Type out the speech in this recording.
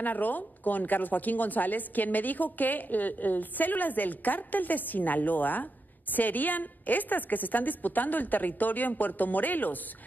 Roo con Carlos Joaquín González, quien me dijo que células del cártel de Sinaloa serían estas que se están disputando el territorio en Puerto Morelos.